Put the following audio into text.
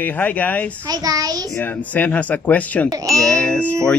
Hi guys. Hi guys. Ayan, Sen has a question. Yes, for